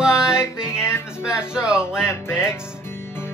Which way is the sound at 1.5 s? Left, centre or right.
Centre.